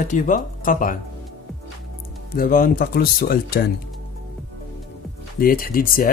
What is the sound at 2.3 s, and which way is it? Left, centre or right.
Speech, left.